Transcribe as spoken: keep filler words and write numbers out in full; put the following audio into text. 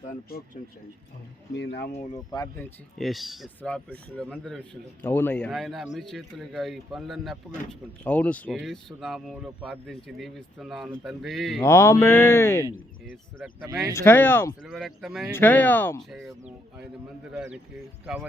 దాన్ని ప్రోక్షించండి. మీ నామములో ప్రార్థించి ఎస్ ఇస్రాపేషుల మందిర విషయంలో అవునయ్యా. నాయన మీ చేతులుగా ఈ పనులన్నీ అప్పగించుకుంటూ అవును స్వామి. యేసు నామములో ప్రార్థించి దీవిస్తున్నాను తండ్రి. ఆమేన్. యేసు రక్తమే జయం. సిలువ రక్తమే జయం. జయము. ఆయన మందిరానికి కావాలి.